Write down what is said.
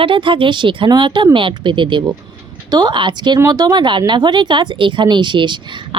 থাকে সেখানেও একটা ম্যাট পেতে দেবো। তো আজকের মতো আমার রান্নাঘরের কাজ এখানেই শেষ।